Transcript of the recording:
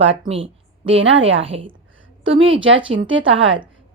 बातमी देणारे आहेत. तुम्ही ज्या चिंतेत आहात.